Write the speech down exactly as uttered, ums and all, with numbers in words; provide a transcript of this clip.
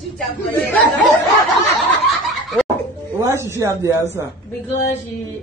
Why should she have the answer? Because she.